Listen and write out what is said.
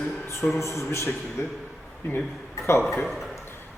Sorunsuz bir şekilde inip kalkıyor.